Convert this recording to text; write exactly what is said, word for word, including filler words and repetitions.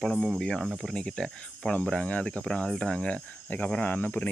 புலம்ப முடியும்? அன்னபூர்ணி கிட்ட புலம்புறாங்க. அதுக்கப்புறம் அழுறாங்க. அதுக்கப்புறம் அன்னபூர்ணி.